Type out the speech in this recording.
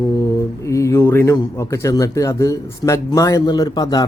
ഈ യൂറിനും ഒക്കെ ചെന്നിട്ട് അത് സ്മെഗ്മ എന്നുള്ളൊരു